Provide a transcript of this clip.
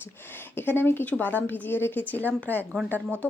এখানে আমি কিছু বাদাম ভিজিয়ে রেখেছিলাম প্রায় 1 ঘন্টার মতো।